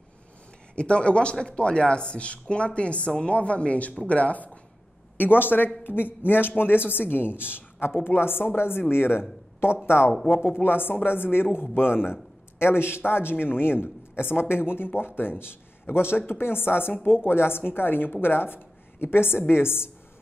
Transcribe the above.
Então, eu gostaria que tu olhasses com atenção novamente para o gráfico e gostaria que me respondesse o seguinte: a população brasileira total ou a população brasileira urbana, ela está diminuindo? Essa é uma pergunta importante. Eu gostaria que tu pensasse um pouco, olhasse com carinho para o gráfico e percebesse.